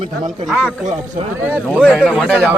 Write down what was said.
ધમાલ કરી, કોઈ અપશબ્દ. એના માટે જ.